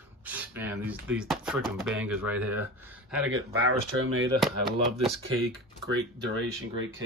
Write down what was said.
Man, these freaking bangers right here. Had to get Virus Terminator. I love this cake. Great duration, great cake.